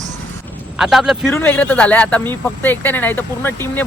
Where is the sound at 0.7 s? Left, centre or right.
Centre.